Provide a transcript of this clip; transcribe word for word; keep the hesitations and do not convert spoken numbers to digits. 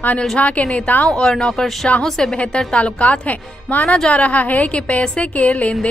अनिल झा के नेताओं और नौकरशाहों से बेहतर ताल्लुकात हैं। माना जा रहा है कि पैसे के लेन देन।